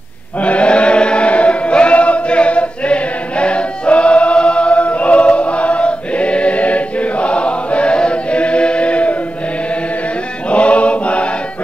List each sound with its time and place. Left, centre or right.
0.4 s chant: left
10.5 s mantra: left